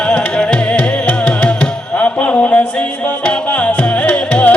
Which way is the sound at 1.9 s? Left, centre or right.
Centre.